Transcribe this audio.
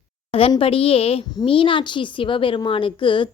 அதன்படியே மீனாட்சி சிவபெருமானுக்கு.